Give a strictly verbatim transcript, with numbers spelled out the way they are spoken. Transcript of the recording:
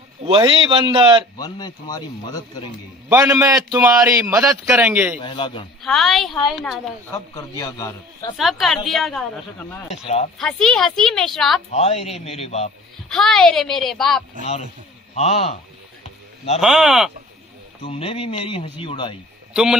वही बंदर वन में तुम्हारी मदद करेंगे। वन में तुम्हारी मदद करेंगे। पहला गण। हाय हाय नारद, सब कर दिया गारद। सब कर दिया गारद। श्राप। हंसी हंसी में श्राप। हाय रे मेरे बाप। हाय रे मेरे बाप। नारद। हाँ नारद। हाँ, तुमने भी मेरी हंसी उड़ाई। तुम।